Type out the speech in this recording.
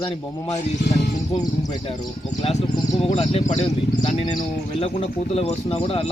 దాన్ని బొమ్మ మాదిరి చేసి దాన్ని కుంకుమ కుంకుమ పెట్టారు. ఒక గ్లాస్లో కుంకుమ కూడా అట్లే పడి ఉంది. దాన్ని నేను వెళ్ళకుండా కూతులో వస్తున్నా కూడా.